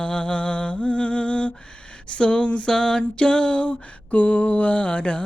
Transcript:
สงสารเจ้าก็ว่าได